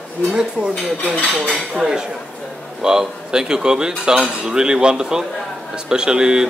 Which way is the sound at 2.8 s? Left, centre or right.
Centre.